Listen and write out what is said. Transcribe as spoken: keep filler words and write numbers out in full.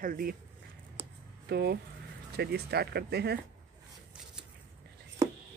हल्दी। तो चलिए स्टार्ट करते हैं।